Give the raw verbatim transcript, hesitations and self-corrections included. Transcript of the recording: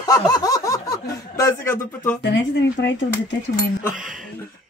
Дай сега дупето. Станете да ми правите от детето ми.